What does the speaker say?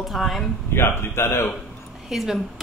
Time. You gotta bleep that out. He's been.